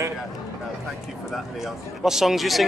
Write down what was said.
Yeah, no, thank you for that, Leon. What songs you sing?